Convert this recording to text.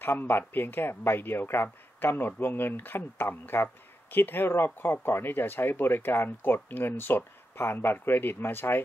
ทำบัตรเพียงแค่ใบเดียวครับกำหนดวงเงินขั้นต่ำครับคิดให้รอบคอบก่อนที่จะใช้บริการกดเงินสดผ่านบัตรเครดิตมาใช้